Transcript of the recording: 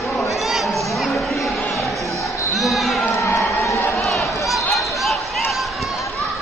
Azana King of Texas, you will be on mat number 5.